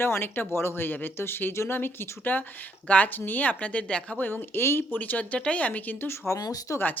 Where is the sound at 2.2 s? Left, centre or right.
Left.